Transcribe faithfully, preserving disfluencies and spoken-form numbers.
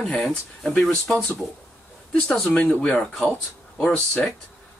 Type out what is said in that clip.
Hands and be responsible. This doesn't mean that we are a cult or a sect.